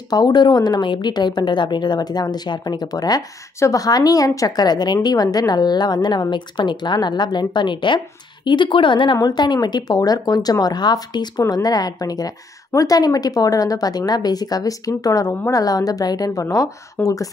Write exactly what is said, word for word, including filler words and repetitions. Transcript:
பவுடரும் வந்து நம்ம எப்படி ட்ரை பண்ணுறது அப்படின்றத பற்றி தான் வந்து ஷேர் பண்ணிக்க போகிறேன். ஸோ இப்போ ஹனி அண்ட் சர்க்கரை இது ரெண்டையும் வந்து நல்லா வந்து நம்ம மிக்ஸ் பண்ணிக்கலாம். நல்லா பிளெண்ட் பண்ணிவிட்டு இது கூட வந்து நான் முல்தானி மட்டி பவுடர் கொஞ்சமாக ஒரு ஹாஃப் டீஸ்பூன் வந்து நான் ஆட் பண்ணிக்கிறேன். முல்தானி மட்டி பவுடர் வந்து பார்த்திங்கன்னா பேசிக்காகவே ஸ்கின் டோனை ரொம்ப நல்லா வந்து பிரைட்டன் பண்ணும். உங்களுக்கு.